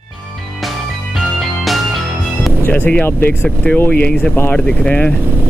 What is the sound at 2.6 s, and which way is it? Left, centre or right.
Speech, left.